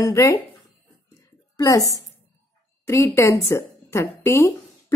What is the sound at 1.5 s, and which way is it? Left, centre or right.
A woman's voice, left.